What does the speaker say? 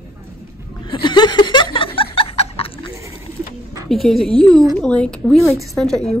Because we like to Snapchat you.